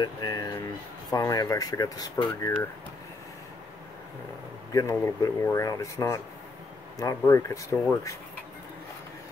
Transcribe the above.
And finally I've actually got the spur gear getting a little bit wore out. It's not broke, it still works.